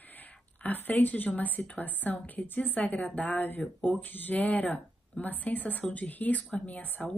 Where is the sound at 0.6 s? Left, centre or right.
Left.